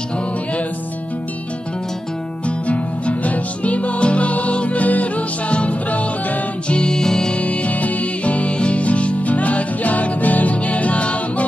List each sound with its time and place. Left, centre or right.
2.6 s music: left
6.7 s music: centre
7.3 s music: left